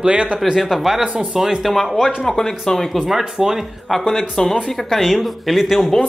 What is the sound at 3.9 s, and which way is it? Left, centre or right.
Speech, centre.